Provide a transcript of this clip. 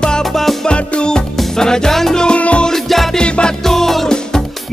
Bababadu. Sanajan dulur jadi batur.